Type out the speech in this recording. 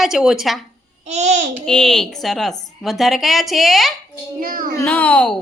છે ઓછા? એક. સરસ. વધારે કયા છે? 9.